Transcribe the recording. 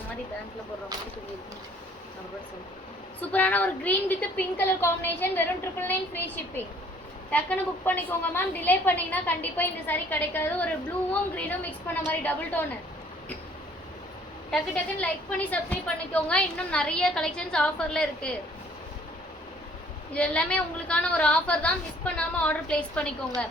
மாதிரி பேங்க்ல போடுற மாதிரி கொஞ்சம் இருக்கும். சூப்பரான ஒரு green with pink colour combination. வெறும் 999, ஃப்ரீ ஷிப்பிங். டக்குன்னு புக் பண்ணிக்கோங்க மேம். டிலே பண்ணீங்கன்னா கண்டிப்பாக இந்த சாரி கிடைக்காது. ஒரு ப்ளூவும் க்ரீனும் மிக்ஸ் பண்ண மாதிரி டபுள் டோனு. டக்கு டக்குன்னு லைக் பண்ணி சப்ஸ்கிரைப் பண்ணிக்கோங்க. இன்னும் நிறைய கலெக்ஷன்ஸ் ஆஃபரில் இருக்குது. இது எல்லாமே உங்களுக்கான ஒரு ஆஃபர் தான். மிஸ் பண்ணாமல் ஆர்டர் ப்ளேஸ் பண்ணிக்கோங்க.